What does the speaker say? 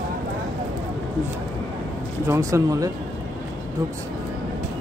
Junction মলে ঢুকছি।